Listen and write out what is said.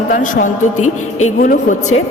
সন্ততি এগুলো হচ্ছে।